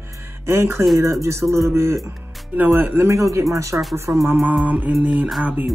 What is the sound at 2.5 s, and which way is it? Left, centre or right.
Speech, right.